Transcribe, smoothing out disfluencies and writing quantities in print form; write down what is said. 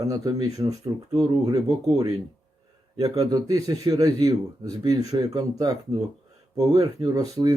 Анатомічну структуру грибокорінь, яка до тисячі разів збільшує контактну поверхню рослин.